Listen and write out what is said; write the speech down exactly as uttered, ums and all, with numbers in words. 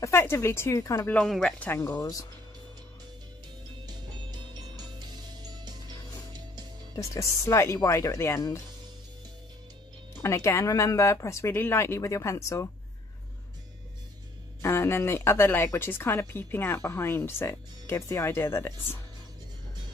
Effectively two kind of long rectangles. Just a slightly wider at the end. And again, remember, press really lightly with your pencil. And then the other leg, which is kind of peeping out behind, so it gives the idea that it's